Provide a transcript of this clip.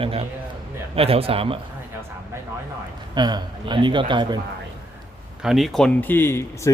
นะครับ เนี่ย ไอ้แถวสามอะ ใช่แถวสามได้น้อยหน่อย อันนี้ก็กลายเป็น สบาย คราวนี้คนที่ซื้อ